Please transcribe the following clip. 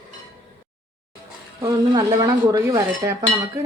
അപ്പോൾ ഒന്ന് നല്ലവണ്ണം കുറുകി വരട്ടെ. അപ്പം നമുക്ക്